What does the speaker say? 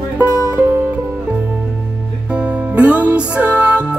Đường xưa.